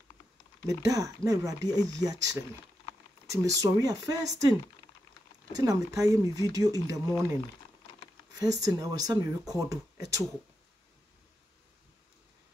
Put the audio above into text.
Meda a na Awurade ayi akyerɛ me. Nti mesɔre a, first thing nti na metaa yɛ me video in the morning. First thing ɛwɔ sɛ me record ɛto hɔ.